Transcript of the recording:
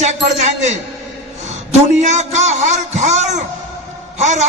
Check पड़ जाएंगे। दुनिया का हर घर, हर।